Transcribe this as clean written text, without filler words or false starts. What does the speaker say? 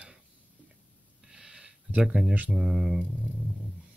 Хотя, конечно,